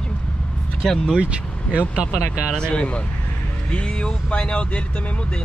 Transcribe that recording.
Porque à noite é um tapa na cara, né, velho? Sim, mano. E o painel dele também mudei.